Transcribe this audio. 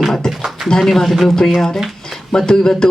ಮಾತೆ. ಧನ್ಯವಾದಗಳು ಪ್ರಿಯಾ ಅವರೇ. ಮತ್ತು ಇವತ್ತು.